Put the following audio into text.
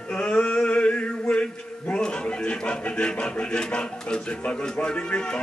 I went bumpity bumpity bumpity bump as if I was riding me.